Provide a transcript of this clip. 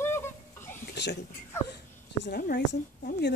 Look at Shayla. She said, I'm racing. I'm getting.